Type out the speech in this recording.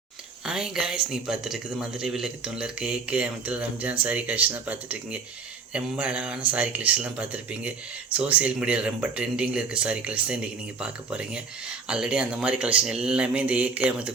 Hi guys, நீ பார்த்துட்டு இருக்குது மதுரை விளக்குத்தூணில் இருக்க ஏகே அகமத்தில் ரம்ஜான் சாரி கலெக்ஷன் தான் பார்த்துட்டு இருக்கீங்க. ரொம்ப அழகான சாரி கலெக்ஷன்லாம் பார்த்துருப்பீங்க. சோசியல் மீடியாவில் ரொம்ப ட்ரெண்டிங்கில் இருக்க சாரி கலெக்ஷன் தான் இன்றைக்கி நீங்கள் பார்க்க போகிறீங்க. ஆல்ரெடி அந்த மாதிரி கலெக்ஷன் எல்லாமே இந்த ஏகே அகமது.